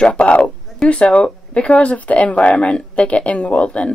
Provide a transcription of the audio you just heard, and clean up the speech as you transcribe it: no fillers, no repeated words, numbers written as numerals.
Drop out. Do so because of the environment they get involved in.